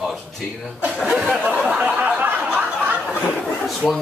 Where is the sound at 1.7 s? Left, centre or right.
Right.